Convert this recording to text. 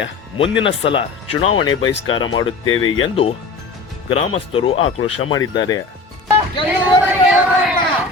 ಮುಂದಿನ ಸಲ ಚುನಾವಣೆ ಬಹಿಷ್ಕಾರ ಮಾಡುತ್ತೇವೆ ಎಂದು ಗ್ರಾಮಸ್ಥರು ಆಕ್ರೋಶ ಮಾಡಿದ್ದಾರೆ.